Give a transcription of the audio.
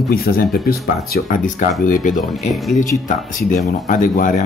Conquista sempre più spazio a discapito dei pedoni e le città si devono adeguare.